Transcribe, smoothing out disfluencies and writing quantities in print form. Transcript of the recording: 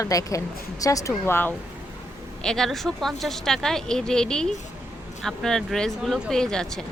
দেখেন, just wow. 1150 টাকায় এই রেডি আপনারা ড্রেসগুলো পেয়ে যাচ্ছেন।